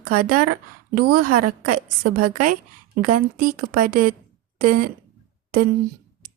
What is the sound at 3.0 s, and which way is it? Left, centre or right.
A woman's voice, right.